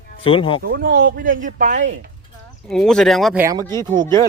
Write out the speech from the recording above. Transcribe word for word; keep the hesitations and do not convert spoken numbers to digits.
ศูนย์หก ศูนย์หกพี่เด้งหยิบไป โอ้แสดงว่าแผงเมื่อกี้ถูกเยอะ